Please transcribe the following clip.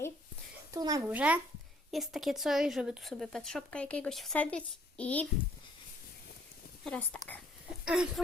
Tu na górze jest takie coś, żeby tu sobie pet shopka jakiegoś wsadzić i teraz tak.